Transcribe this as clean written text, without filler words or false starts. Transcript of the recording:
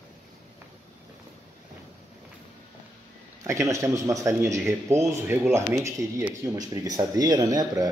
Aqui nós temos uma salinha de repouso, regularmente teria aqui uma espreguiçadeira, né, para